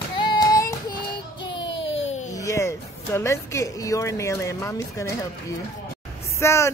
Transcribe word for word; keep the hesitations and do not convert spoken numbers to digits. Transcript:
Yes. So let's get your nail in. Mommy's gonna help you. So.